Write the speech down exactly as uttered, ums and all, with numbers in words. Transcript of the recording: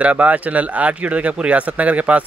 Hyderabad channel आठ की video आपको रियासत नगर के पास।